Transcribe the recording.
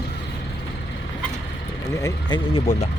อันนี้อยู่บนปะ